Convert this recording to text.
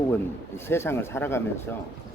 이 세상을 살아가면서.